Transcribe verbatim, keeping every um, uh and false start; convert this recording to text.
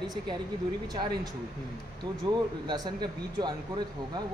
से क्यारी की दूरी भी चार इंच हुई। तो जो लहसुन का बीज जो अंकुरित होगा।